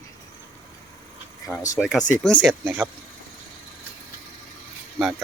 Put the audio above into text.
ขาวสวยขัดสีเพิ่งเสร็จนะครับ มา